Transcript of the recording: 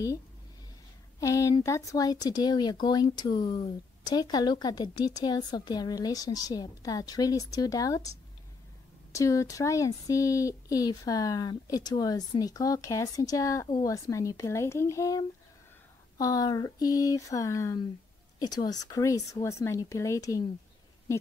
And that's why today we are going to take a look at the details of their relationship that really stood out, to try and see if it was Nicole Kessinger who was manipulating him, or if it was Chris who was manipulating.